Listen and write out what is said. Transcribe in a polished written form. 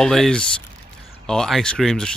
All these, or ice creams I should